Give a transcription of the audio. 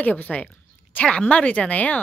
보세요. 잘 안 마르잖아요.